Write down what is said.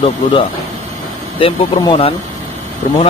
2022. Tempoh permohonan.